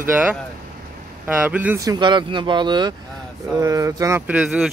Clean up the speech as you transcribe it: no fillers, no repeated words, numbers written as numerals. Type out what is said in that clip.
Də. Hə, bildiyiniz kimi karantinlə bağlı cənab prezident.